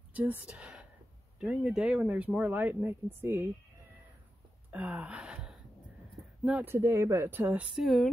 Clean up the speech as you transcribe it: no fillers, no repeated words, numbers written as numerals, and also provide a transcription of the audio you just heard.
Just during the day when there's more light and they can see. Not today, but soon.